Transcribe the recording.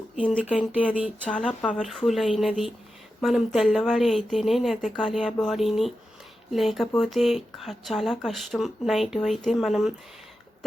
ఎందుకంటే అది చాలా పవర్ఫుల్ అయినది. మనం తెల్లవారి అయితేనే నెతకాలి ఆ బాడీని, లేకపోతే చాలా కష్టం. నైట్ అయితే మనం.